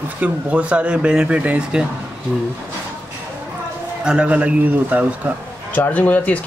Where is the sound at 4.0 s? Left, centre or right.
Centre.